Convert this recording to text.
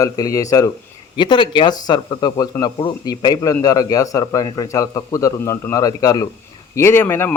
తెలియజేశారు. ఇతర గ్యాస్ సరఫరాతో పోల్చుకున్నప్పుడు ఈ పైప్ లైన్ ద్వారా గ్యాస్ సరఫరా అనేటువంటి చాలా తక్కువ ధర ఉందంటున్నారు అధికారులు. ఏదేమైనా.